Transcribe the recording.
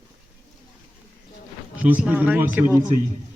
Що Господь дарував сьогодні цей.